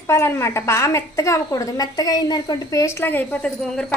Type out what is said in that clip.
చెప్పాలన్నమాట. బాగా మెత్తగా అవ్వకూడదు. మెత్తగా అయిందనుకోండి పేస్ట్ లాగా అయిపోతుంది గోంగూర.